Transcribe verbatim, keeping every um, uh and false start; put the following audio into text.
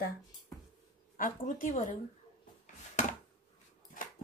आकृतीवरून.